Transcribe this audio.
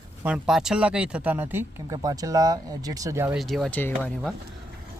પણ પાછળના કંઈ થતા નથી, કેમ કે પાછળના એડજસ્ટ જ આવે છે જેવા છે એવા ને એવા.